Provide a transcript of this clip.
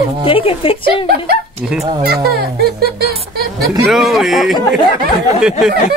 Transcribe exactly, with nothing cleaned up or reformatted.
Take a picture. Zoe.